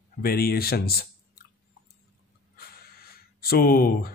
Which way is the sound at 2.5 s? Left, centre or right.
Left.